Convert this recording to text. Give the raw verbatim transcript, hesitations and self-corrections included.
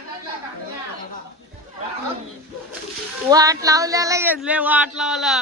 वाट लावल्याला घेतले, वाट लावला.